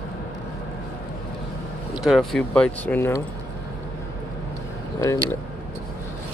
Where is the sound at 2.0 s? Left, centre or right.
Centre.